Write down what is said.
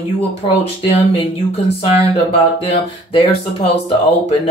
You approach them and you concerned about them, they're supposed to open